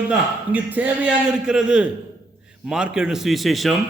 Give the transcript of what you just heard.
தான் இங்கு தேவையாக இருக்கிறது. மார்க் எழுதின சுவிசேஷம்.